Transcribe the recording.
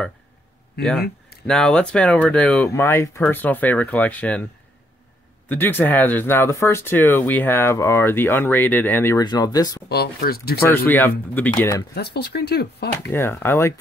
Yeah. Now let's pan over to my personal favorite collection, the Dukes of Hazzard. Now the first two we have are the unrated and the original. This Well, first Dukes First we have the beginning. That's full screen too. Fuck. Yeah, I like.